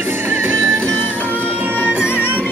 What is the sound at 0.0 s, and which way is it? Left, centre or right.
Music, right.